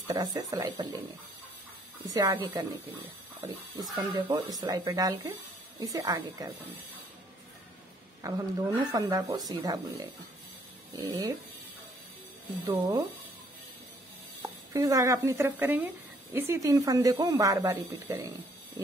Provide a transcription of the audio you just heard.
तरह से सिलाई पर लेंगे इसे आगे करने के लिए, और इस फंदे को इस सिलाई पर डाल के इसे आगे कर देंगे। अब हम दोनों फंदा को सीधा बुन लेंगे, 1 2, फिर धागा अपनी तरफ करेंगे। इसी 3 फंदे को हम बार बार रिपीट करेंगे।